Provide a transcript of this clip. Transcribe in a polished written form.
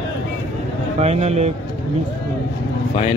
Final 1.20। Final.